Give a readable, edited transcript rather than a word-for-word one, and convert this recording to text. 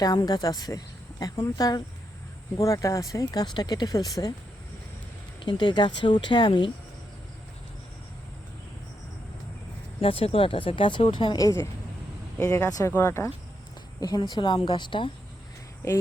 আম গাছ আছে, এখন তার গোড়াটা আছে, গাছটা কেটে ফেলছে, কিন্তু এই গাছে উঠে আমি, গাছের গোড়াটা আছে, গাছে উঠে আমি এই যে গাছের গোড়াটা, এখানে ছিল আম গাছটা। এই।